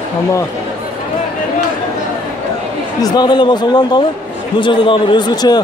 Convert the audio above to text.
Ама биз дагы деле болсо уланталы. Бул жерде дагы бир өзгөчө.